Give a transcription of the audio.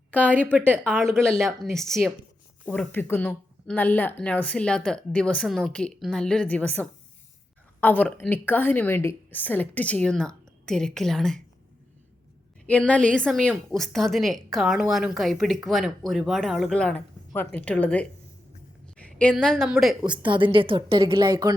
കാര്യപ്പെട്ട് ആളുകളെല്ലാം നിശ്ചയം ഉറപ്പിക്കുന്നു. നല്ല നഴ്സില്ലാത്ത ദിവസം നോക്കി നല്ലൊരു ദിവസം അവർ നിക്കാഹിന് വേണ്ടി സെലക്ട് ചെയ്യുന്ന തിരക്കിലാണ്. എന്നാൽ ഈ സമയം ഉസ്താദിനെ കാണുവാനും കൈപ്പിടിക്കുവാനും ഒരുപാട് ആളുകളാണ് വന്നിട്ടുള്ളത്. എന്നാൽ നമ്മുടെ ഉസ്താദിന്റെ തൊട്ടരികിലായിക്കൊണ്ട്.